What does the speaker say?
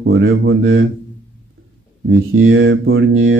πορεύονται, μοιχείαι, πορνείαι,